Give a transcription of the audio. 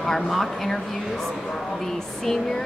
Our mock interviews, the senior